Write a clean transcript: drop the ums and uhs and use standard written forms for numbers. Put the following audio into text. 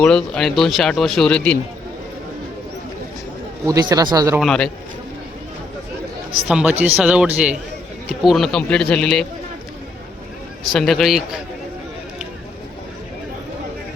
ओळख आणि 208वा शौर्य दिन उद्याच्याला साजरा होणार आहे. स्तंभाची सजावट जी आहे ती पूर्ण कंप्लीट झालेली आहे. संध्याकाळी एक.